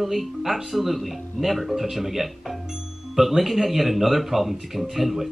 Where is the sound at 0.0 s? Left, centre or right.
Centre.